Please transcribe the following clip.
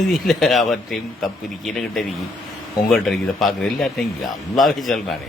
இல்லை அவற்றையும் தப்பு இருக்கு, என்கிட்ட இருக்கு, உங்கள்கிட்ட இருக்கு, இதை பார்க்குற எல்லாத்தையும் அல்லாவே சொல்கிறானே.